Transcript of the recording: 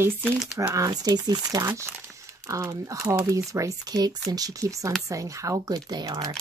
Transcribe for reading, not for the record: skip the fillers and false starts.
Stacy for Stacy Stash haul these rice cakes, and she keeps on saying how good they are.